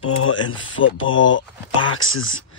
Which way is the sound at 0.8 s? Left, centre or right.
Left.